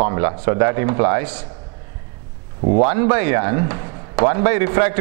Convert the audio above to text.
Formula. So that implies 1 by n, 1 by refractive.